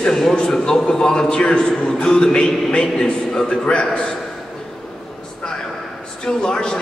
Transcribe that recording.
And works with local volunteers who do the maintenance of the grass. Style, still largely.